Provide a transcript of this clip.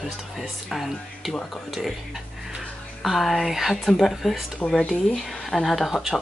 Post office and do what I gotta do. I had some breakfast already and had a hot chocolate.